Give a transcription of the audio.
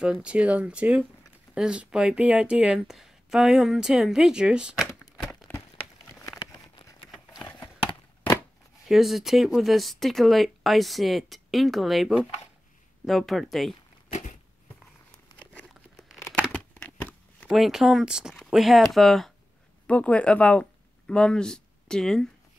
From 2002. This is by BID and 510 pictures. Here's a tape with a sticker I see it ink label. No birthday. When it comes, we have a booklet about Mom's Den.